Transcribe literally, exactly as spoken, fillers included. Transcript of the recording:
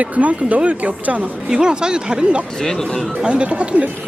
그만큼 넣을 게 없잖아. 이거랑 사이즈 다른가? 디자인도 달라. 아닌데, 똑같은데.